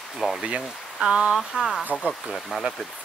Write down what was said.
หล่อเลี้ยง อ๋อค่ะ เขาก็เกิดมาแล้วเป็น